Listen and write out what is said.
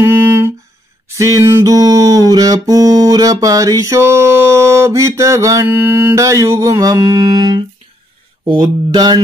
सिन्दूरपूरपरिशोभितगण्डयुग्मम्।